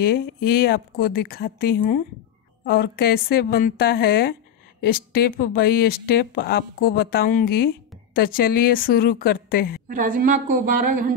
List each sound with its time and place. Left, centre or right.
0.0 s speech: left
9.8 s a woman's voice: right